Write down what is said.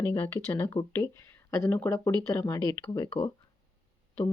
ಹಾಕಿ ಚೆನ್ನಾಗಿ ಕುಟ್ಟಿ ಅದನ್ನು ಕೂಡ ಪುಡಿ ಥರ ಮಾಡಿ ಇಟ್ಕೋಬೇಕು. ತುಂಬ.